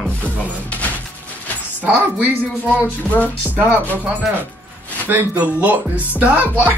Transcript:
Stop, Weezy, what's wrong with you, bro? Stop, bro, calm down. Thank the Lord. Stop, why?